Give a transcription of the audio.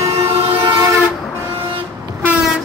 (no speech)